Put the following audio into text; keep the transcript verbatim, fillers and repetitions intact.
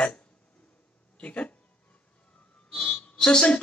ठीक है। सेक्शन।